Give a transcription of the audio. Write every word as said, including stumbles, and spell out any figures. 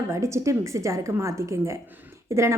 வடிச்சிட்டு மிக்ஸி ஜாருக்கு மாற்றிக்குங்க. இதில்.